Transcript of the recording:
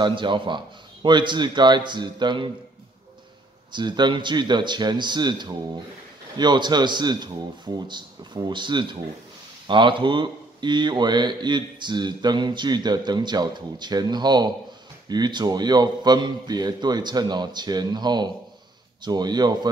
三角法，绘制该子灯具的前视图、右侧视图、俯视图。好，图一为一子灯具的等角图，前后与左右分别对称哦，前后左右分。